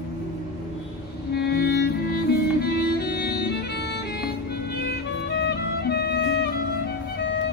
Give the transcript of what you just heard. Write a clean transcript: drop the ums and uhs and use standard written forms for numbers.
(no speech)